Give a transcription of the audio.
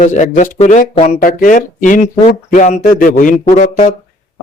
Adjust করে কন্টাক্টের input প্রান্তে দেব। Input অর্থাৎ